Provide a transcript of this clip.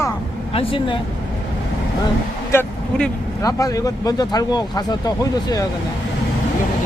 안 씻네. 이제 우리 라파 이거 먼저 달고 가서 또 호의도 씌워야겠네.